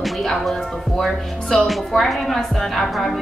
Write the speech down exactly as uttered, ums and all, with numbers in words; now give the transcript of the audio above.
Weight I was before. So before I had my son, I probably